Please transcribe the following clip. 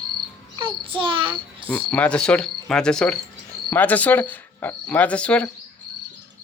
माझं सोड, माझं सोड, माझं सोड, माझं सोड.